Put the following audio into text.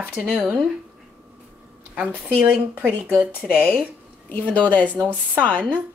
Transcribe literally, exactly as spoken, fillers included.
Afternoon. I'm feeling pretty good today, even though there's no sun.